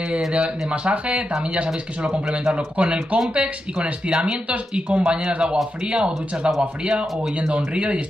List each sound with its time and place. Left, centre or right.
0.3 s speech: right
2.2 s speech: centre
2.5 s speech: right